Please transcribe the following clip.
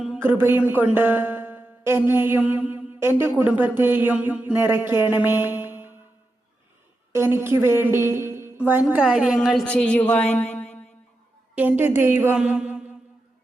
കൃപയും കൊണ്ട് എന്നെയും എന്റെ കുടുംബത്തെയും നിറയ്ക്കണമേ. എനിക്ക് വേണ്ടി വൻ കാര്യങ്ങൾ ചെയ്യുവാൻ എന്റെ ദൈവം.